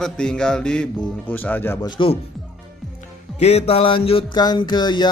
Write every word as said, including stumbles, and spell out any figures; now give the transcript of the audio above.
Tinggal dibungkus aja bosku. Kita lanjutkan ke yang